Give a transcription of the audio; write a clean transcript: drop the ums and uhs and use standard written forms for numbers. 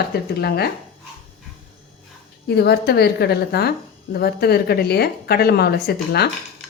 வறுத்து எடுத்துக்கலாங்க. இது வறுத்த வேர்க்கடலை தான். இந்த வறுத்த வேர்க்கடலையே கடலை மாவில் சேர்த்துக்கலாம்.